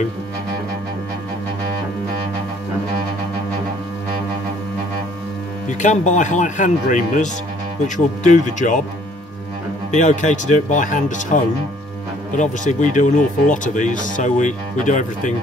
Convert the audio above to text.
You can buy hand reamers, which will do the job. Be okay to do it by hand at home, but obviously we do an awful lot of these, so we do everything.